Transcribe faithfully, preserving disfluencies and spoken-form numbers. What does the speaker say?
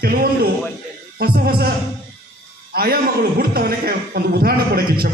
ಕೆಲವೊಂದು ಹೊಸ ಹೊಸ ಆಯಾಮಗಳು ಹುಡ್ತವನಕ್ಕೆ ಒಂದು ಉದಾಹರಣೆ ಕೊಡೋಕ್ಕೆ ಇಚ್ಛೆ.